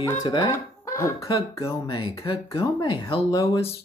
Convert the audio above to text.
You today? Oh, Kagome. Kagome, hello as